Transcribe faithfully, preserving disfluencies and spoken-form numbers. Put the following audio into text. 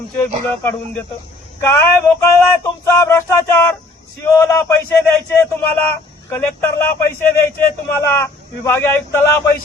तुमचे बिल काढून देतो. काय भोकळलाय तुमचा भ्रष्टाचार? सीओला पैसे द्यायचे तुम्हाला, कलेक्टरला पैसे द्यायचे तुम्हाला, विभागीय आयुक्ताला पैसे.